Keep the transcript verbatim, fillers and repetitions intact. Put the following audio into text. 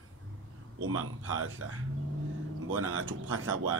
Uma ngiphahla ngibona ngathi ukuphahla kwami.